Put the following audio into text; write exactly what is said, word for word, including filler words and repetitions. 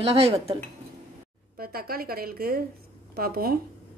மிளகாய் வத்தல். இப்போ தக்காளி கடையலுக்கு பார்ப்போம்.